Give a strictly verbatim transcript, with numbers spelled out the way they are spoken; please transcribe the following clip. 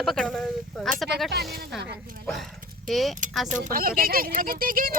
पकड, असं पकड. हा. हे असं ओपन कर.